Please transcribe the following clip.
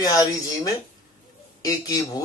बिहारी जी में एकीभूत।